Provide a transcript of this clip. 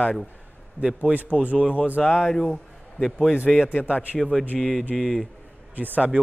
Depois pousou em Rosário, depois veio a tentativa de saber.